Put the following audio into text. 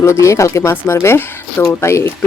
দিয়ে কালকে মাছ মারবে, তো তাই একটু।